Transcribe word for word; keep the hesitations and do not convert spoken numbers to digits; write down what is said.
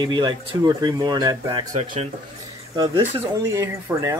Maybe like two or three more in that back section. Uh, this is only in here for now.